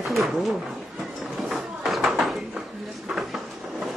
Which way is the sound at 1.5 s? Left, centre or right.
Centre.